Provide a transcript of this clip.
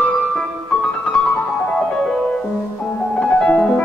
(no speech)